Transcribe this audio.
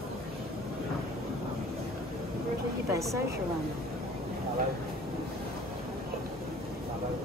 这是130万。